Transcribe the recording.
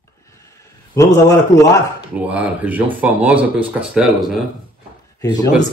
Vamos agora para o Loire. Loire, região famosa pelos castelos, né? Região dos